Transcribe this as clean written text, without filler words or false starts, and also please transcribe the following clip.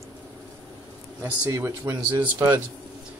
Let's see which wins is third.